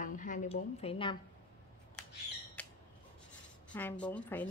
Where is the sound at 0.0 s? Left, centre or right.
Left.